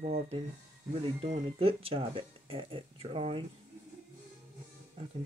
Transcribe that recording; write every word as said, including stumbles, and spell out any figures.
Involved in really doing a good job at, at, at drawing. I can.